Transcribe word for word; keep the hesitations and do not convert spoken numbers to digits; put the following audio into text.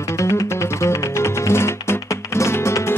(no speech)